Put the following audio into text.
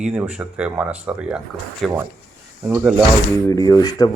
ഈ നിമിഷത്തെ മനസ്സറിയാം കൃത്യമായി. നിങ്ങൾക്കെല്ലാവർക്കും ഈ വീഡിയോ ഇഷ്ടപ്പെടും.